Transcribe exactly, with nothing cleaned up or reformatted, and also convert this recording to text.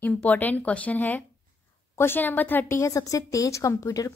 Important question है। Question number thirty है, सबसे तेज कंप्यूटर।